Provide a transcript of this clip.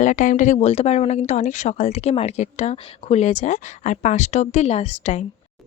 টাইমটা ঠিক বলতে পারবো না, কিন্তু অনেক সকাল থেকে মার্কেটটা খুলে যায় আর 5টা অবধি লাস্ট টাইম।